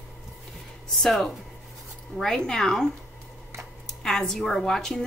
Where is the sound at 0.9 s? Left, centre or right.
Centre.